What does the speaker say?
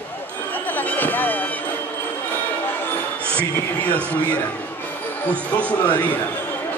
Si mil vidas tuviera, gustoso lo daría.